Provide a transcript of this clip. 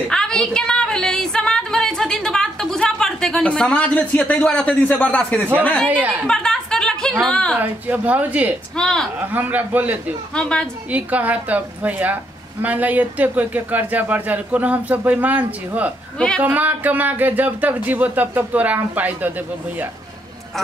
आब ई केना भेलै? ई समाज में रहै छथिन तऽ बात तऽ बुझऽ पड़तै कनि। समाज में छियै ताहि दुआरे एते दिन से बर्दाश्त केने छियै ने। बर्दाश्त करलखिन ना। हम कहै छियै भौजी। हां हमरा बोले दियौ। हां बाज। ई कहा त भैया मान ला एते कोई के कर्जा बर्जा कोनो हम सब बेईमान छी हो, तो कमा कमा के जब तक जीबो तब तक तोरा हम पाई दऽ देबो भैया।